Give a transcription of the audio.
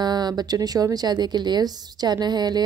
बच्चों ने शोर मचा दिया कि लेयर्स जाना है।